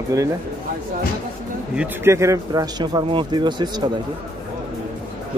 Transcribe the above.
Ko'ringlar. YouTube'ga kirib Rashidjon Farmonov deb yozsangiz chiqadi aka.